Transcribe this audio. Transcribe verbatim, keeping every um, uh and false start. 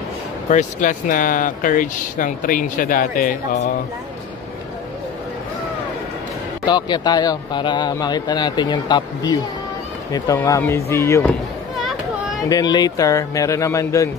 First class na carriage ng train siya dati. Oo. Tokyo tayo para makita natin yung top view nitong uh, museum. And then later, meron naman dun.